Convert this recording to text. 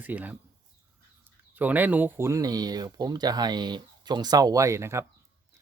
สี่นะครับ ช่วงในหนูขุนนี่ ผมจะให้ช่วงเช้าไว้นะครับ